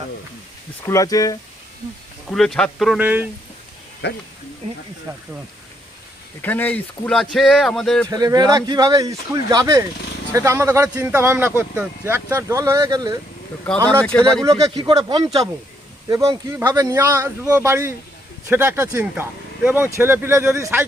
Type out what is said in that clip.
School আছে, স্কুলে ছাত্র নেই। এখানে স্কুল আছে আমাদের। ছেলেমেয়েরা কিভাবে স্কুল যাবে সেটা আমাদের ঘরে চিন্তা ভাবনা করতে হচ্ছে। এক চার জল হয়ে গেলে আমরা কাদা মেখে বাড়ি ছেলেগুলোকে কি করে পৌঁছাবো এবং কিভাবে নিয়ে আসবো বাড়ি, সেটা একটা চিন্তা। এবং ছেলেপিলে যদি সাইকেল।